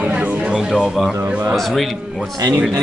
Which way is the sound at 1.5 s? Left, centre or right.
Centre.